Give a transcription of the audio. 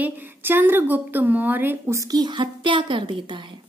चंद्रगुप्त मौर्य उसकी हत्या कर देता है।